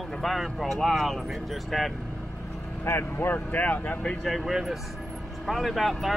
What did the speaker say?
To burn for a while, and it just hadn't worked out. Got BJ with us. It's probably about